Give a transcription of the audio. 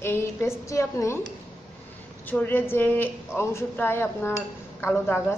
এই পেস্টটি আপনি শরীরে যে অংশটায় আপনার কালো দাগ।